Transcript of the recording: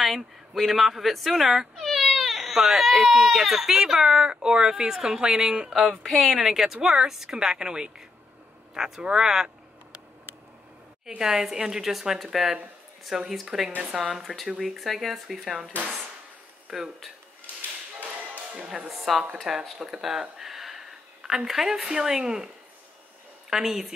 Wean him off of it sooner. But if he gets a fever or if he's complaining of pain and it gets worse, come back in a week. That's where we're at. Hey guys, Andrew just went to bed, so he's putting this on for 2 weeks, I guess. We found his boot. Even has a sock attached, look at that. I'm kind of feeling uneasy.